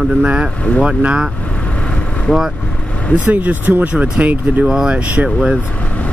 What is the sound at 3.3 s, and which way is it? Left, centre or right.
Speech, right.